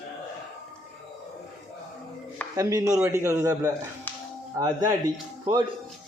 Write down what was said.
தம்பி இன்னொரு வாட்டி கழுவுதாப்புல. அதான் அடி போடு.